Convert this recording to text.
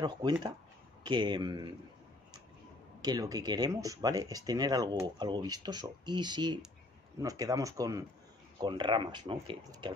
Daros cuenta que lo que queremos, ¿vale?, es tener algo vistoso. Y si nos quedamos con ramas, ¿no? Que al